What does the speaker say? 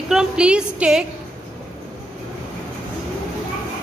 Vikram, please take.